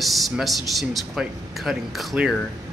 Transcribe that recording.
This message seems quite cut and clear.